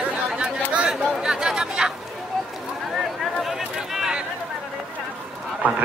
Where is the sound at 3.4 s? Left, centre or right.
Centre.